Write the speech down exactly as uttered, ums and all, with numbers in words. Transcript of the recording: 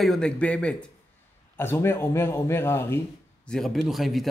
היונק, באמת. אז אומר, אומר, אומר הארי, זה רבנו חיים ויטל.